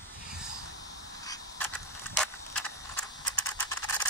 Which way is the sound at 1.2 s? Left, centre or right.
Centre.